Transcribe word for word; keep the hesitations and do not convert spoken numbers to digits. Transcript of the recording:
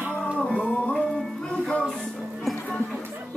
Oh, glucose.